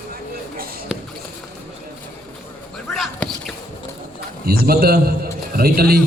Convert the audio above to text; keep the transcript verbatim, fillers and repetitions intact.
S, ಮತ್ತೆ ರೈಟಲ್ಲಿ.